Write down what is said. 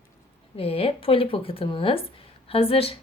Ve Polly Pocket'ımız hazır.